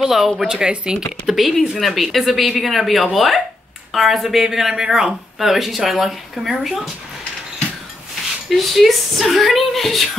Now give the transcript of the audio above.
Below what you guys think the baby's gonna be. Is the baby gonna be a boy or is the baby gonna be a girl? By the way, she's showing, look, come here, Rochelle. She's starting to show.